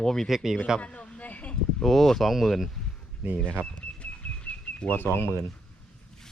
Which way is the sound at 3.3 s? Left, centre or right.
Left.